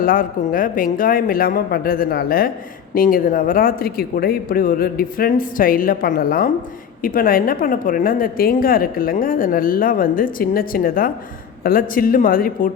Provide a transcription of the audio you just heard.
நல்லா இருக்குங்க. வெங்காயம் இல்லாமல் பண்ணுறதுனால நீங்கள் இது நவராத்திரிக்கு கூட இப்படி ஒரு டிஃப்ரெண்ட் ஸ்டைலில் பண்ணலாம். இப்போ நான் என்ன பண்ண போகிறேன்னா, அந்த தேங்காய் இருக்குல்லங்க, அதை நல்லா வந்து சின்ன சின்னதாக நல்லா சில்லு மாதிரி போட்டு.